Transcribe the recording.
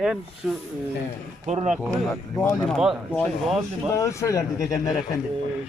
En korunaklı Doğal liman. Doğal liman. Doğal liman. Şunları söylerdi dedemler efendi.